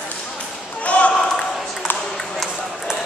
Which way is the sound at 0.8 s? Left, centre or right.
Left.